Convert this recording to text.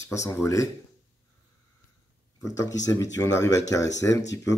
Pas s'envoler. Faut le temps qu'il s'habitue, on arrive à caresser un petit peu.